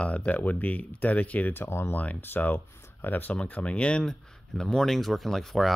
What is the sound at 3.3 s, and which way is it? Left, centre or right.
Speech, left.